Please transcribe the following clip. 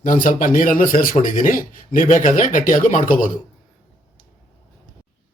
ನಾನು ಸ್ವಲ್ಪ ನೀರನ್ನು ಸೇರಿಸ್ಕೊಂಡಿದ್ದೀನಿ. ನೀವು ಬೇಕಾದರೆ ಗಟ್ಟಿಯಾಗೂ ಮಾಡ್ಕೋಬೋದು.